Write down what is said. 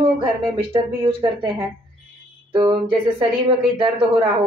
हूँ, घर में मिस्टर भी यूज करते हैं। तो जैसे शरीर में कहीं दर्द हो रहा हो।